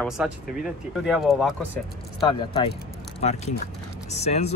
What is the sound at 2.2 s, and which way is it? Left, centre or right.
Speech, centre.